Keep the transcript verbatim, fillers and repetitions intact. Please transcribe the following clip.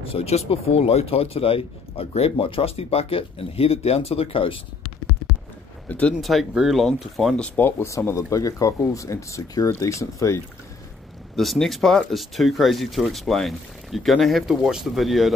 So just before low tide today, I grabbed my trusty bucket and headed down to the coast. It didn't take very long to find a spot with some of the bigger cockles and to secure a decent feed. This next part is too crazy to explain. You're gonna have to watch the video to